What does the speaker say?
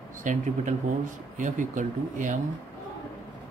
Centripetal force F equal to m.